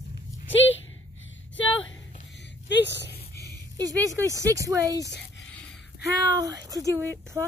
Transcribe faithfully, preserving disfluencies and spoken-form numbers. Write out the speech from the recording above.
See? So, this is basically six ways how to do it. Plus.